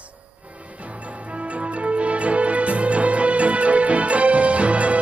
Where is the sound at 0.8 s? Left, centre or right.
Right.